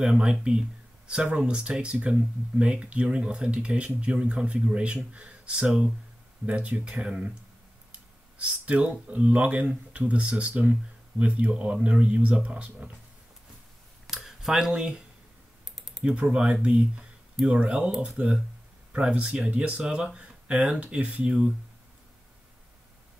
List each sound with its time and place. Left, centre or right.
0.0 s speech: centre
8.4 s speech: right
14.1 s a sound: centre
14.7 s speech: centre
16.0 s speech: centre